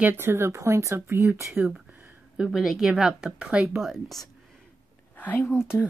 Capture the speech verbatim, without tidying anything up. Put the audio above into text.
Get to the points of YouTube where they give out the play buttons. I will do.